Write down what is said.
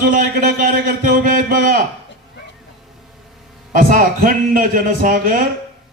बाजूला इकडे कार्यकर्ते उभे आहेत बघा. असा अखंड जनसागर.